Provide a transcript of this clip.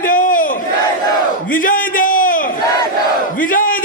देव, विजय देव, विजय.